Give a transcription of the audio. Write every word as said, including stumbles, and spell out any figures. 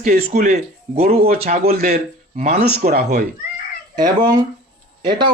স্কুলে গরু ও ছাগলদের মানুষ করা হয় এবং এটা।